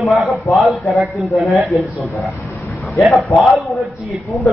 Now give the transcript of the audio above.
பால் கறக்கின்றன என்று சொல்கிறார். ஏன்னா பால் உணர்ச்சியை தூண்ட.